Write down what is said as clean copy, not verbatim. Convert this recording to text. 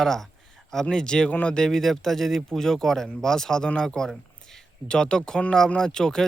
আপনি যে কোনো দেবী দেবতা যদি পুজো করেন বা সাধনা করেন, যতক্ষণ না আপনার চোখে